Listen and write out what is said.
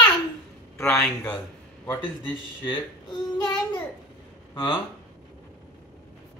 Triangle. What is this shape? Huh?